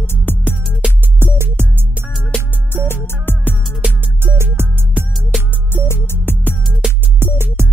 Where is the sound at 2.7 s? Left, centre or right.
Left.